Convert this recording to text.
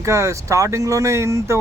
ఇంకా స్టార్టింగ్లోనే ఇంత.